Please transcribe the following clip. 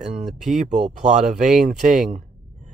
And the people plot a vain thing.